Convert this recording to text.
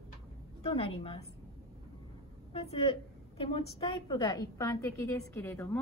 となります。まず手持ちタイプが一般的ですけれども、